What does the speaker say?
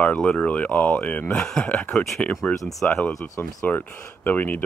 Are literally all in echo chambers and silos of some sort that we need to